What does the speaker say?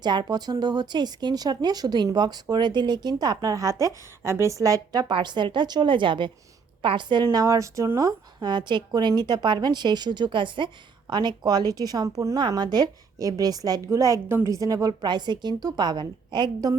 যার পছন্দ হচ্ছে স্ক্রিনশট নিয়ে শুধু ইনবক্স করে দিলে কিন্তু আপনার হাতে ব্রেসলাইটটা, পার্সেলটা চলে যাবে। পার্সেল নেওয়ার জন্য চেক করে নিতে পারবেন, সেই সুযোগ আছে। অনেক কোয়ালিটি সম্পূর্ণ আমাদের এই ব্রেসলাইটগুলো একদম রিজনেবল প্রাইসে কিন্তু পাবেন একদম।